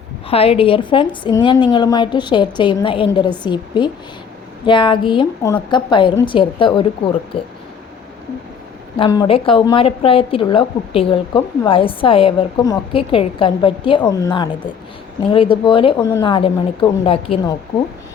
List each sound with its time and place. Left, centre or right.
0.3 s a woman's voice: left
9.0 s a woman's voice: centre